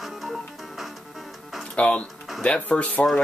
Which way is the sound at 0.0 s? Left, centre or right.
Centre.